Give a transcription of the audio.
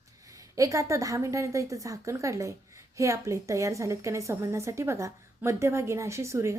एक आता 10 मिनिटांनी इथं झाकण काढलं आहे. हे आपले तयार झालेत का नाही समजण्यासाठी बघा, मध्यभागी ना अशी सुरी.